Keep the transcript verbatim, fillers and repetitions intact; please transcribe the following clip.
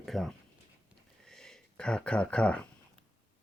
K. K, K, K.